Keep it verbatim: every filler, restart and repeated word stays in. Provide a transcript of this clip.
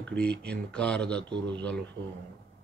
کړي انکار د تورو زلفو.